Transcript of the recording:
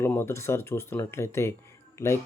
మొదటిసారి చూస్తున్నట్లయితే లైక్.